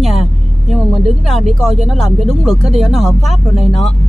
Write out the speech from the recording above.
Nhà, nhưng mà mình đứng ra để coi cho nó làm cho đúng luật, để cho nó hợp pháp rồi này nọ.